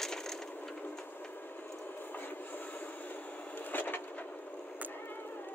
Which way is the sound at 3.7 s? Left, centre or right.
Left.